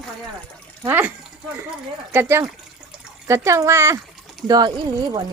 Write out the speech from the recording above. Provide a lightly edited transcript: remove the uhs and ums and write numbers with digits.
ฮะ กะจังว่า ดอกอีหลีบ่